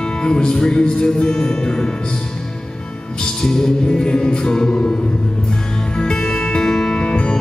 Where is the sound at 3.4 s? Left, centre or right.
Centre.